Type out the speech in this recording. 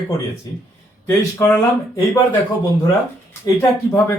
করিয়েছি, 23 করালাম। এইবার দেখো বন্ধুরা, এটা কিভাবে।